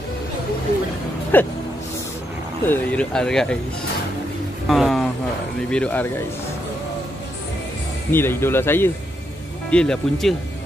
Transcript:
Hero R guys. Ni Biru R guys. Ni lah idola saya. Dia lah punca.